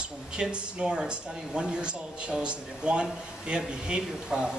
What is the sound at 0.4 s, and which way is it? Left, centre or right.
Speech, centre.